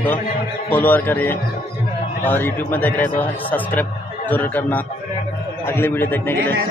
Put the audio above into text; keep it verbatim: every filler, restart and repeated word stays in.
तो फॉलोअर करिए और यूट्यूब में देख रहे हैं तो सब्सक्राइब जरूर करना अगले वीडियो देखने के लिए।